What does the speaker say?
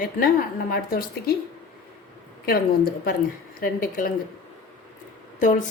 வெட்டினா நம்ம அடுத்த வருஷத்துக்கு கிழங்கு வந்துடும். பாருங்கள், 2 கிழங்கு தோல்.